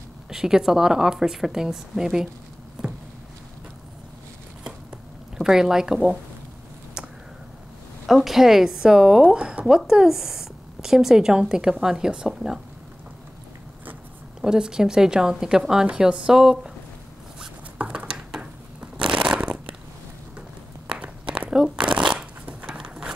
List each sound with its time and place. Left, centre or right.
0.3 s a woman's voice: centre
5.4 s a woman's voice: centre
8.1 s a woman's voice: centre
14.4 s a woman's voice: centre
17.7 s a sound: centre
18.4 s shuffling cards: centre
20.3 s crumpling: centre
22.8 s a sound: centre